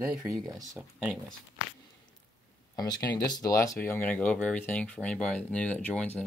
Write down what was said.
Day for you guys. So anyways, this is the last video. I'm gonna go over everything for anybody new that joins in.